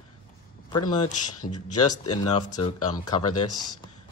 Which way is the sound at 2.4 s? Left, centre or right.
Centre.